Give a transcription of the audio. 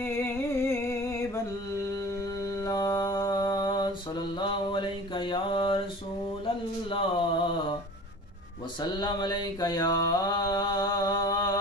अल्लाह। सल्लल्लाहु अलैका या रसूल अल्लाह वसल्लम अलैका या।